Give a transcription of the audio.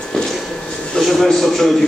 Proszę Państwa, przechodzimy.